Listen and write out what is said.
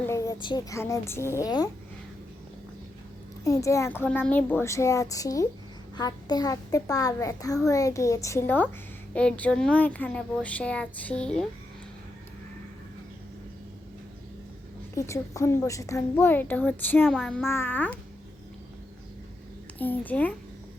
লেগেছে এখানে যেয়ে। এই যে এখন আমি বসে আছি, হাঁটতে হাঁটতে পা ব্যথা হয়ে গিয়েছিল, এর জন্য এখানে বসে আছি। কিছুক্ষণ বসে থাকবো। আর এটা হচ্ছে আমার মা, এই যে।